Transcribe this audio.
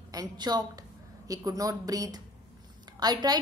and choked. He could not breathe. I tried.